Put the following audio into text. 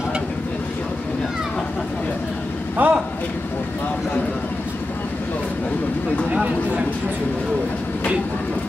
Ha?